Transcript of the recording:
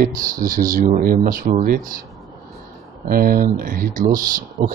This is your air mass flow rate and heat loss.